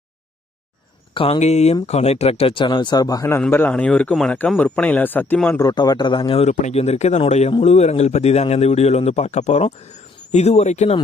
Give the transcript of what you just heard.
காங்கேயம் காலை tractor channel சார்பாக நண்பர்கள் அனைவருக்கும் வணக்கம். விற்பனையில் சக்திமான் ரோட்டோவேட்டர் தாங்க விற்பனைக்கு வந்திருக்கு. இதனுடைய முழு விவரங்கள் பற்றி தாங்க இந்த வீடியோவில் வந்து பார்க்க போகிறோம். இதுவரைக்கும் நம்ம